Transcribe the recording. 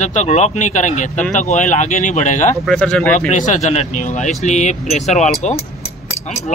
जब तक लॉक नहीं करेंगे तब तक ऑयल आगे नहीं बढ़ेगा और प्रेशर जनरेट नहीं होगा। इसलिए ये प्रेशर वाल को हम।